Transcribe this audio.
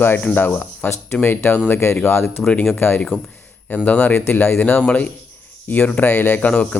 ആയിട്ടുണ്ടാവുക. First mate ആവുന്നതൊക്കെ ആയിരിക്കും, ആദ്യത്തെ breeding ഒക്കെ ആയിരിക്കും. എന്താണെന്ന് അറിയത്തില്ല. ഇതിനെ നമ്മൾ ഈ ഒരു ട്രേയിലേക്കാണ് വെക്കുന്നത്.